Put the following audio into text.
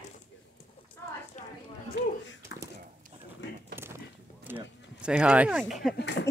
Say hi.